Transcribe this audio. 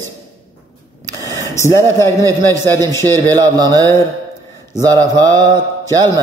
Sizlərə təqdim etmək istədiyim şeir belə adlanır: Zarafat gəlməsin.